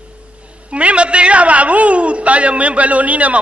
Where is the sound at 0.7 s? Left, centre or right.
Right.